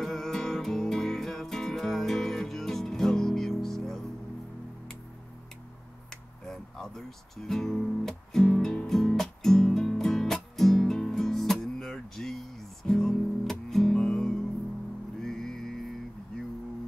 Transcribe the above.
More we have to thrive, just help yourself and others too. Synergies come out if you.